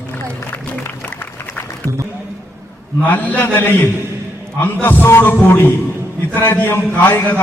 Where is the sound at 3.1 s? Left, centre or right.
Left.